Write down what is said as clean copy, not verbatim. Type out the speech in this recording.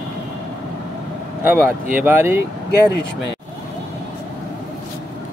अब आती है बारी गैरेज में।